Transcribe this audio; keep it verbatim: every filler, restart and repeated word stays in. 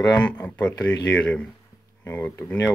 Грамм по три лиры. Вот. У меня.